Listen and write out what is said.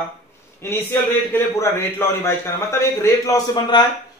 Initial rate के लिए पूरा rate law revise करना, मतलब एक रेट लॉ से बन रहा है।